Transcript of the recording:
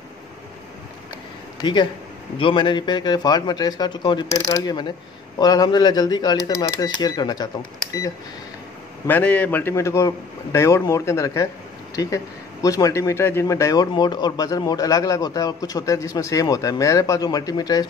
ठीक है। जो मैंने रिपेयर करे, फॉल्ट मैं ट्रेस कर चुका हूँ, रिपेयर कर लिया मैंने और अल्हम्दुलिल्लाह जल्दी कर लिया था। मैं आपसे शेयर करना चाहता हूँ, ठीक है। मैंने ये मल्टीमीटर को डायोड मोड के अंदर रखा है, ठीक है। कुछ मल्टीमीटर है जिनमें डायोड मोड और बजर मोड अलग अलग होता है और कुछ होता है जिसमें सेम होता है। मेरे पास जो मल्टीमीटर है।